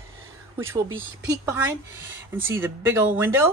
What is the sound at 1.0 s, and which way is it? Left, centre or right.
Speech, centre.